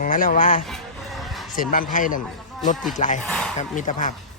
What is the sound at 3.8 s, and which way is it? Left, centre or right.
Speech, left.